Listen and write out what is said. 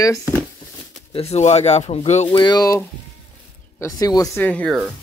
This is what I got from Goodwill. Let's see what's in here.